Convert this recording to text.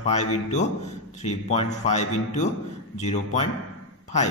5 into 3.5 into 0.5।